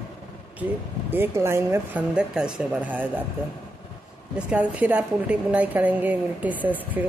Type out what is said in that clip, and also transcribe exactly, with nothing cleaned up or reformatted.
कि एक लाइन में फंदे कैसे बढ़ाए जाते हैं। इसके बाद फिर आप उल्टी बुनाई करेंगे, उल्टी से फिर।